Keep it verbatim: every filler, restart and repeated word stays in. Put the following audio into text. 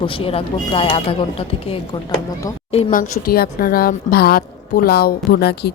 বসিয়ে রাখবো প্রায় আধা ঘন্টা থেকে এক ঘন্টার মতো। এই মাংসটি আপনারা ভাত, পোলাও, ভুনা।